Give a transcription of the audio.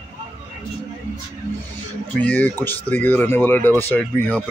तो ये कुछ इस तरीके का रहने वाला है। ड्राइवर साइड भी यहाँ पर।